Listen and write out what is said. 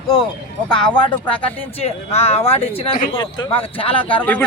ఒక అవార్డు ప్రకటించి ఆ అవార్డు ఇచ్చినందుకు మాకు చాలా గర్వంగా.